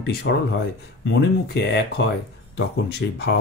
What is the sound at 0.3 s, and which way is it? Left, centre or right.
Speech, left.